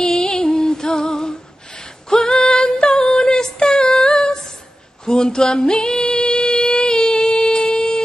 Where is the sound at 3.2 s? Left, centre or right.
Centre.